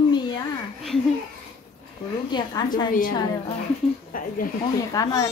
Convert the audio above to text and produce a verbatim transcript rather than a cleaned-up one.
Mì á. Của lúc kia cán chay chay. Không mì cán.